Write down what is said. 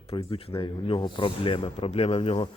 Пройдуть в нього проблеми. Проблеми в нього.